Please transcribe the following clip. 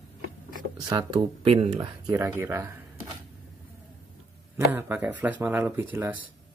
Satu pin lah kira-kira. Nah, pakai flash malah lebih jelas.